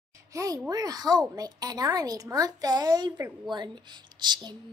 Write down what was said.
Hey, we're home and I made my favorite one, chicken.